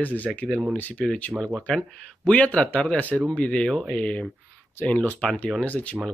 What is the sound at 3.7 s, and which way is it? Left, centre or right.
Speech, centre.